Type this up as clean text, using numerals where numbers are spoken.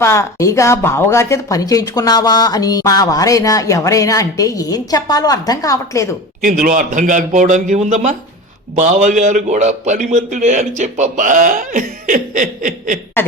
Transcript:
పైగా బావగారి చేత పని చేయించుకున్నావా అని మా వారైనా ఎవరైనా అంటే ఏం చెప్పాలో అర్థం కావట్లేదు. ఇందులో అర్థం కాకపోవడానికి ఏముందమ్మా, బావగారు కూడా పనిమంతుడే అని చెప్పమ్మా.